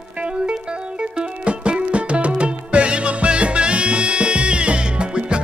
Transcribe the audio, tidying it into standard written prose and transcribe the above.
Baby, baby, we got.